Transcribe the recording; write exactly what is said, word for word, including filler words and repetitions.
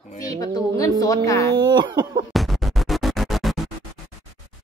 สี่ประตูเงินสดค่ะ โอ้